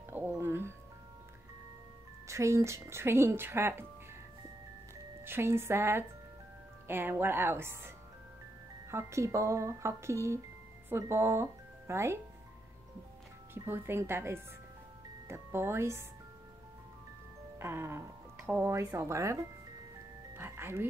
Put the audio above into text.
Train track, train set, and what else? Hockey ball, hockey, football, right? People think that is the boys' toys or whatever, but I really